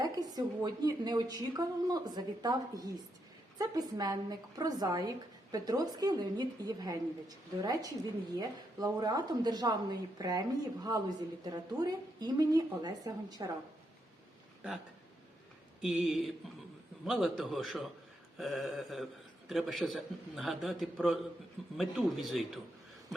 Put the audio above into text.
Сьогодні неочікувано завітав гість. Це письменник, прозаїк Петровський Леонід Євгенійович. До речі, він є лауреатом державної премії в галузі літератури імені Олеся Гончара. Так. І мало того, що треба ще нагадати про мету візиту.